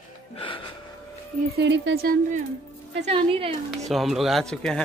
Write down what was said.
ये सीढ़ी पहचान रहे हैं, पहचान ही रहे होंगे। सो हम लोग आ चुके हैं।